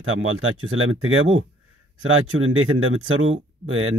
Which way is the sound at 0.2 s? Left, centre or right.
Right.